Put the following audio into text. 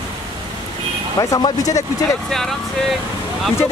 भाई संभाल, पीछे देख, पीछे देख, आराम से, आराम से। पीछे।